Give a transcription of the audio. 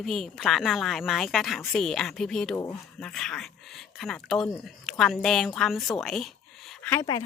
พี่พระนารายณ์ไม้กระถางสีอ่ะพี่ๆดูนะคะ ขนาดต้นความแดงความสวย ให้ไป